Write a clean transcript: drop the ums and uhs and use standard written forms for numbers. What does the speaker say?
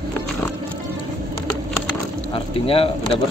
Artinya udah bersih.